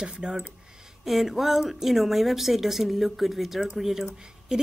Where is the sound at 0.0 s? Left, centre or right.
Right.